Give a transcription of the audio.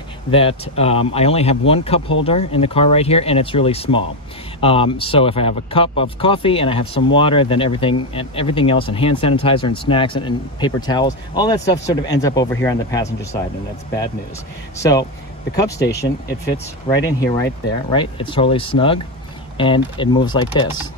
That I only have one cup holder in the car right here, and it's really small. So if I have a cup of coffee and I have some water, then everything else, and hand sanitizer and snacks and paper towels, all that stuff sort of ends up over here on the passenger side, and that's bad news. So the cup station, it fits right in here, right there, right? It's totally snug, and it moves like this.